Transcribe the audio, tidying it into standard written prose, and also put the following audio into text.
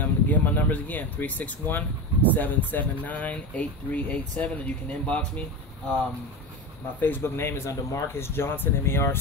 I'm going to give my numbers again, 361-779-8387, and you can inbox me. My Facebook name is under Marcus Johnson, Marcus.